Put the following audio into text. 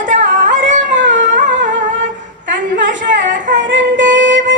താരമായി കന്മഷഹരൻ.